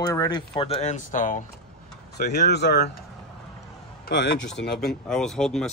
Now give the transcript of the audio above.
We're ready for the install. So here's our, oh, interesting. I was holding my